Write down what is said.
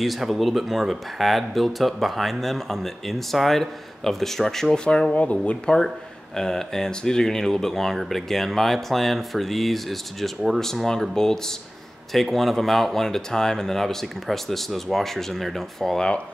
These have a little bit more of a pad built up behind them on the inside of the structural firewall, the wood part. And so these are going to need a little bit longer. But again, my plan for these is to just order some longer bolts, take one of them out one at a time, and then obviously compress this so those washers in there don't fall out.